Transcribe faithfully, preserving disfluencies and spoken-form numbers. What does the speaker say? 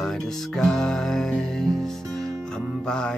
My disguise, I'm by.